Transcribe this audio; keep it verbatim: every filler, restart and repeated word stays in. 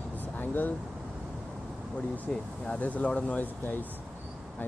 This angle. What do you say? Yeah, there's a lot of noise, guys. I